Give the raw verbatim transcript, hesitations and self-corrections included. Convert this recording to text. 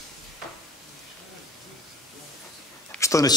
Что